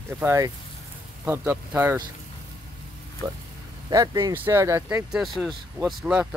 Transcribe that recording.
if I pumped up the tires. But that being said, I think this is what's left